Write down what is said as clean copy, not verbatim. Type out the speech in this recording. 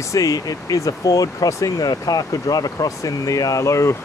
See, it is a ford crossing. A car could drive across in the low